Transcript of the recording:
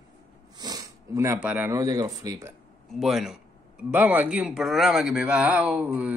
Una paranoia que lo flipa. Bueno, vamos aquí a un programa que me va a dar.